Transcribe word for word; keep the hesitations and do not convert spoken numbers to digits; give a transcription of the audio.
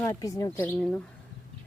Пізнього терміну.